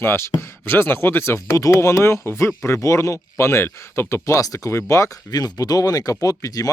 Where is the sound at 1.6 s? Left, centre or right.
Left.